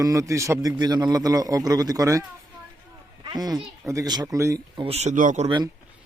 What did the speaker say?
উন্নতি সব দিক দিয়ে যেন আল্লাহ তাআলা অগ্রগতি করে। ওদিকে সকলেই অবশ্যই দোয়া করবেন।